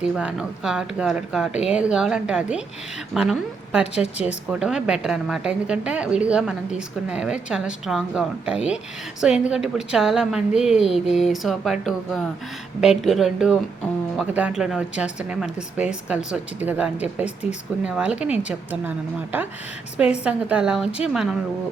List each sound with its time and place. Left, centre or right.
0.0 s a woman's voice: centre